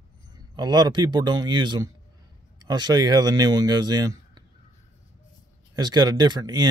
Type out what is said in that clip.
A lot of people don't use them. I'll show you how the new one goes in. It's got a different end.